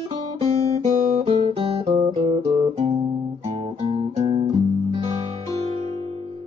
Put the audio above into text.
(no speech)